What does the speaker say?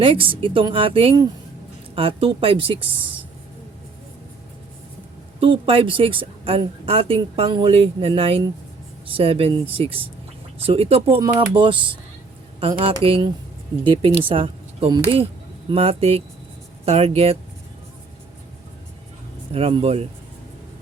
Next, itong ating 256. 256 ang ating panghuli na 976. So ito po mga boss ang aking depensa kombi, matic, target, rumble.